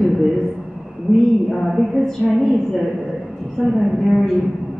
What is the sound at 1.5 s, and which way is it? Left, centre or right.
Speech, centre.